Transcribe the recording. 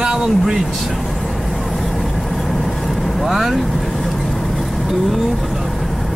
Ngawang Bridge. 1, 2.